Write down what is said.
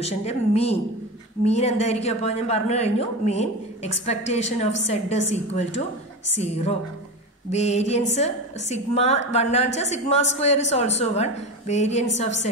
മീൻ എന്തായിരിക്കും? അപ്പോൾ ഞാൻ പറഞ്ഞു കഴിഞ്ഞു, mean expectation of Z is equal to 0. Variance sigma 1 ആണെന്ന് വെച്ചാൽ sigma square is also 1. Variance of Z.